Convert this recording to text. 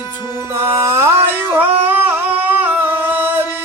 নাই।